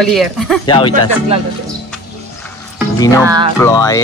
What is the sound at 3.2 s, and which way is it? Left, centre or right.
Speech, centre.